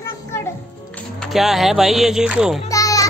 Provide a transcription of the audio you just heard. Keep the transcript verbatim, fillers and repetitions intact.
क्या है भाई ये चीकू?